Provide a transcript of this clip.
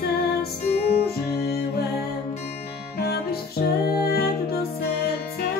Zasłużyłem, abyś wszedł do serca.